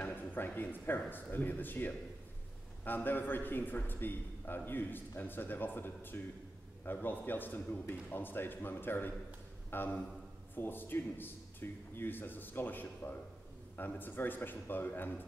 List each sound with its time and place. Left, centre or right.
0.0 s a man's voice: left